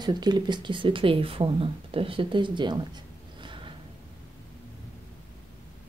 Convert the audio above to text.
Все-таки лепестки светлее фона. Пытаюсь это сделать.